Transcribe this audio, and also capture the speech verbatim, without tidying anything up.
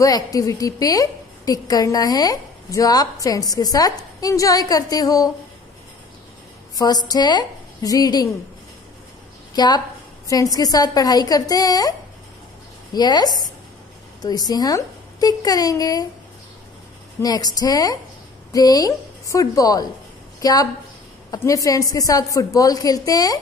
वो एक्टिविटी पे टिक करना है जो आप फ्रेंड्स के साथ एंजॉय करते हो। फर्स्ट है रीडिंग। क्या आप फ्रेंड्स के साथ पढ़ाई करते हैं? यस, तो इसे हम टिक करेंगे। नेक्स्ट है प्लेइंग फुटबॉल। क्या आप अपने फ्रेंड्स के साथ फुटबॉल खेलते हैं?